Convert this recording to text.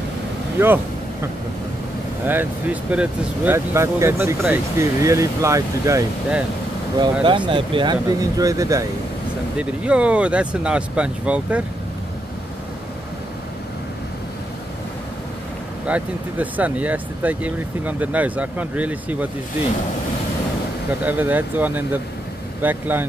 Yo! And Free Spirit is working for the mid-break. 660 really fly today. Damn. Well done. Happy hunting. Enjoy the day. Some debris. Yo, that's a nice punch, Walter. Right into the sun. He has to take everything on the nose. I can't really see what he's doing. Got over that one in the back line.